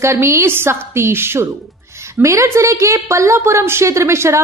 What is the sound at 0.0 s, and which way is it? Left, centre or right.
A woman's voice, right.